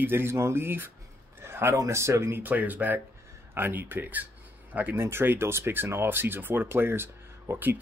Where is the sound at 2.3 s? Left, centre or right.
Right.